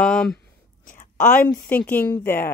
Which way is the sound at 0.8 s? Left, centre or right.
Left.